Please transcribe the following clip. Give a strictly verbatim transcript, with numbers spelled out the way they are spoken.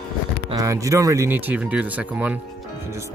And you don't really need to even do the second one. You can just